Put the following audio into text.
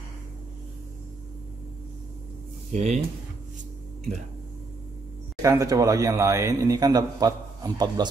Oke. Udah. Sekarang kita coba lagi yang lain. Ini kan dapat 14